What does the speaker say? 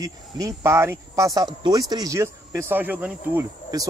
Limparem, passar 2, 3 dias, o pessoal jogando entulho. Pessoal.